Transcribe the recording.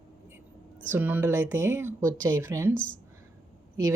సున్నుండలు అయితే వచ్చాయి ఫ్రెండ్స్. ఈ.